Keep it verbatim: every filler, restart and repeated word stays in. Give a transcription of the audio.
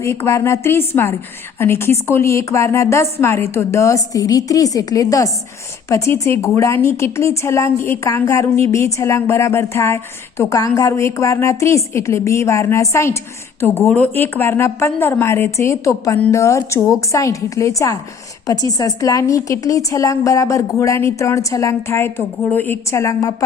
એક વારના ત્રીસ મારે અને ખિસકોલી એક વારના દસ મારે, તો દસ તેરી ત્રીસ એટલે દસ. પછી છે, ઘોડાની કેટલી છલાંગ એ કાંગારૂની બે છલાંગ બરાબર થાય? તો કાંગારૂ એક વારના ત્રીસ એટલે બે વારના સાઠ, તો ઘોડો એક વારના પંદર મારે છે, તો પંદર ચોક સાઠ એટલે ચાર. પછી સસલાની કેટલી છલાંગ બરાબર ઘોડાની ત્રણ છલાંગ થાય? તો ઘોડો એક છલાંગમાં.